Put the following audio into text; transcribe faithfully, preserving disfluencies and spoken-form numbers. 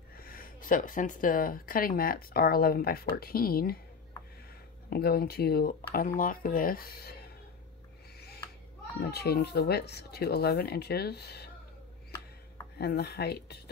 So since the cutting mats are eleven by fourteen, I'm going to unlock this. I'm gonna change the width to eleven inches and the height.